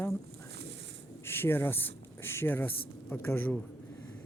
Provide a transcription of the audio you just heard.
Ще раз покажу.